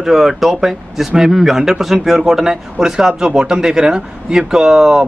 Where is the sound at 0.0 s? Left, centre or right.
Centre.